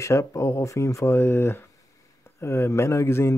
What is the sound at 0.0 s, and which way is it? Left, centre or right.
Speech, left.